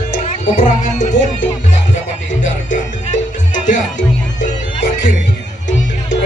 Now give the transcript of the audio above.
Peperangan pun tak dapat dihindarkan dan akhirnya.